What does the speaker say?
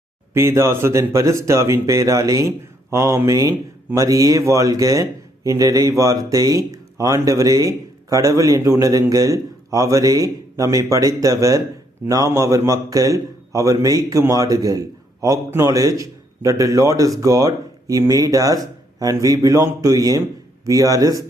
பிதா, சுதன், பரிசுத்த ஆவியின் பெயராலே ஆமேன். மரியே வாழ்க. இன்றைய வார்த்தை: ஆண்டவரே கடவுள் என்று உணருங்கள். அவரே நம்மை படைத்தவர். நாம் அவர் மக்கள், அவர் மேய்க்கும் ஆடுகள். Acknowledge that the Lord is God. He made us and we belong to Him. We are His.